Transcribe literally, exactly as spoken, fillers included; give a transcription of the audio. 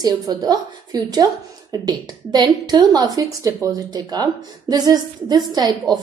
Saved for the future date. Then term or fixed deposit account. This is this type of.